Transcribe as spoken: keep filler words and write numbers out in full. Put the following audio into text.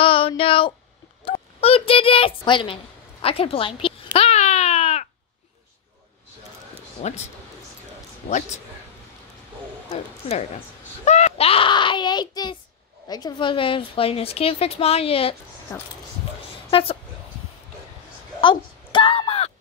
Oh no. Who did this? Wait a minute. I can blame people. Ah! What? What? Oh, there we go. Ah, I hate this. Thank you for explaining this. Can't fix mine yet. No. That's. Oh, come on!